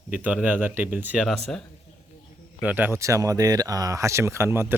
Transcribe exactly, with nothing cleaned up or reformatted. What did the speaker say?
ভিতরে দেখা যায় টেবিল চেয়ার আছে। এটা হচ্ছে আমাদের হাসিম খান মাদ্রাসা।